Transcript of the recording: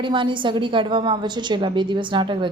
માની સગડી કાઢવામાં આવે છે. છેલ્લા 2 દિવસ નાટક.